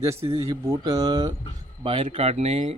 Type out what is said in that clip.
सद्यस्थितीत ही बोट बाहेर काढणे.